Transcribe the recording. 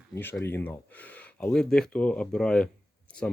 ніж оригінал. Але дехто обирає.